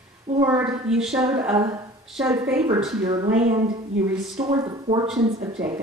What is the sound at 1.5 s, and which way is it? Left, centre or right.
Speech, centre.